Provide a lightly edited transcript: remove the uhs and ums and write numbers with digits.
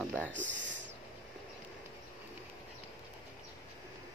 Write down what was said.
Bus.